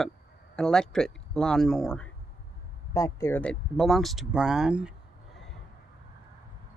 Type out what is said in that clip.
Electric lawnmower back there that belongs to Brian.